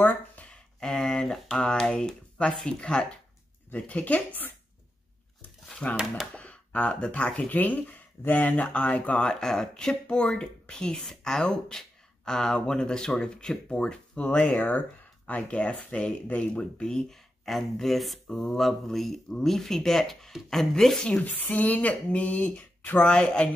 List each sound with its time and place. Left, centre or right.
0.0 s a sound: left
0.7 s speech: centre
3.7 s speech: left
5.8 s speech: left
21.1 s speech: left
23.0 s speech: centre